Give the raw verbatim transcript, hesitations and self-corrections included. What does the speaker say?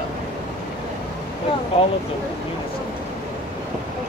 Like all of them in unison.